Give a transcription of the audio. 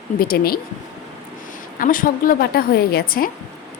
বেটে নেই। আমার সবগুলো বাটা হয়ে গেছে।